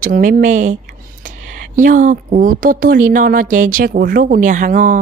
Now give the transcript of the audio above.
Tseem me me, yog kuv tuaj tuag li no no ces ntshe kuv hlub kuv niam heev os.